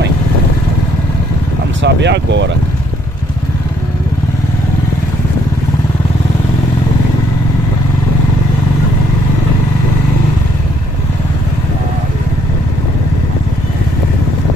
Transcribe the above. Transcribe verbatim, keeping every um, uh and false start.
Hein? Vamos saber agora.